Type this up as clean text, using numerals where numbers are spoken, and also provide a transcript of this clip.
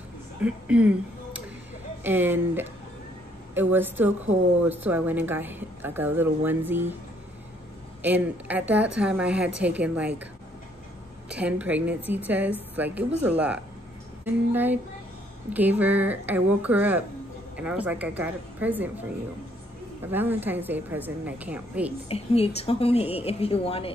And it was still cold, so I went and got like a little onesie. And at that time I had taken like 10 pregnancy tests. Like, it was a lot. And I woke her up and I was like, I got a present for you. A Valentine's Day present, and I can't wait. And you told me if you want it.